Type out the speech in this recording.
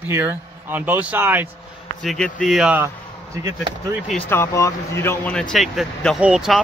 Here on both sides to get the three-piece top off if you don't want to take the whole top.